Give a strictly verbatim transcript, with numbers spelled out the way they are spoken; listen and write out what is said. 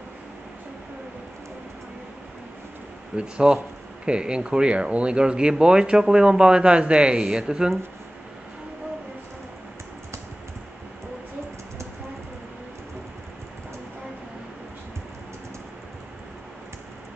Chocolate on Valentine's Day. 그렇죠. 오케이. In Korea, only girls give boys chocolate on Valentine's Day. 의 뜻은? 한국에서 오직 여자들이 남자들에게 준다.